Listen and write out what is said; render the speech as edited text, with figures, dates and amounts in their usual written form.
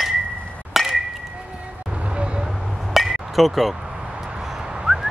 Coco.